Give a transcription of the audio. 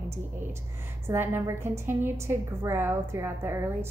So that number continued to grow throughout the early